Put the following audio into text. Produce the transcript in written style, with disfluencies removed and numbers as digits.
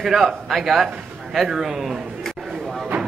Check it out, I got headroom.